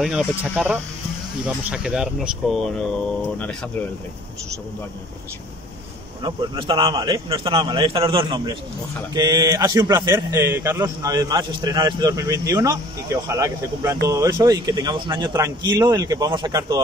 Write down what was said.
Carolina López Chacarra y vamos a quedarnos con Alejandro del Rey en su segundo año de profesión. Bueno, pues no está nada mal, ¿eh? No está nada mal, ahí están los dos nombres. Ojalá. Que ha sido un placer, Carlos, una vez más, estrenar este 2021 y que ojalá que se cumplan todo eso y que tengamos un año tranquilo en el que podamos sacar todo.